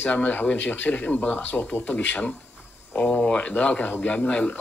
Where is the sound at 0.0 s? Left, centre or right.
Left.